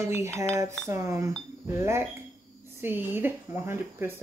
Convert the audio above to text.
We have some black seed, 100%